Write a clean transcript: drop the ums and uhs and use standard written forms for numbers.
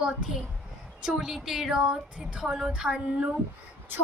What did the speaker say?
পথে চলিতে রথ ধনধান্য।